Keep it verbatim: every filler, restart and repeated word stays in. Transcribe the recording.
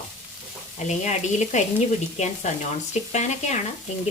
അല്ലെങ്കിൽ അടിയിൽ കരിഞ്ഞു പിടിക്കാൻ നോൺ സ്റ്റിക്ക് പാനൊക്കെയാണ് എങ്കിൽ.